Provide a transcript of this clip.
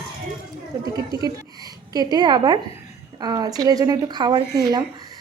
তো টিকিট কেটে আবার ছেলের জন্য একটু খাবার কিনলাম।